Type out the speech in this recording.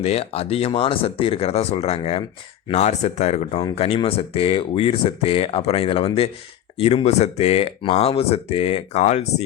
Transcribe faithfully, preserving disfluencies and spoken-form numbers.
அதிகமான சத்து இருக்கிறதா சொல்கிறாங்க. நார் சத்தாக இருக்கட்டும், கனிம சத்து, உயிர் சத்து, அப்புறம் இதில் வந்து இரும்பு சத்து, மாவு சத்து, கால்சியம்.